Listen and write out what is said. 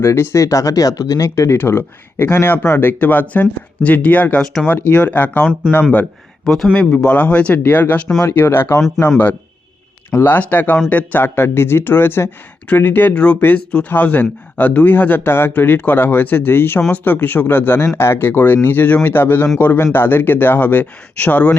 Already সেই টাকাটি এতদিনে ক্রেডিট হলো। এখানে আপনারা দেখতে পাচ্ছেন যে "Dear customer, your account number." প্রথমে বলা হয়েছে "Dear customer, your account number." Last অ্যাকাউন্টের চারটা ডিজিট রয়েছে। ক্রেডিটেড ₹2000, 2000 টাকা ক্রেডিট করা হয়েছে। যেই সমস্ত কৃষকরা জানেন 1 একরের নিচে জমিতে আবেদন করবেন, তাদেরকে দেওয়া হবে সর্বনিম্ন।